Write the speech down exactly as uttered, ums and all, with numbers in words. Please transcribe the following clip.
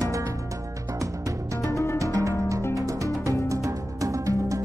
(no speech)